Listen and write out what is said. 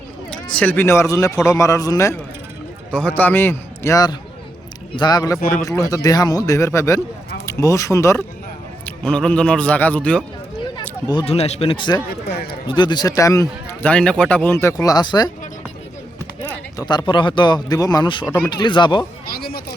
Selfie নেওয়ার জন্য, photo মারার জন্যে। তো হয়তো আমি ইয়ার জায়গাগুলো পরিবেশগুলো হয়তো দেখামু, দেখতে পাবেন। বহু সুন্দর মনোরঞ্জনের জায়গা, যদিও বহুত জনে আসবে নিচ্ছে, যদিও দিছে টাইম জানি না কয়টা পর্যন্ত খোলা আছে। তো তারপরে হয়তো দিব, মানুষ অটোমেটিকলি যাব।